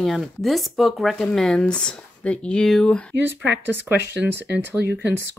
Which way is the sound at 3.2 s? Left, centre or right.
Right.